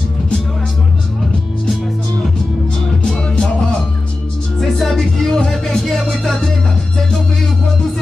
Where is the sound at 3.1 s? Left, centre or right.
Centre.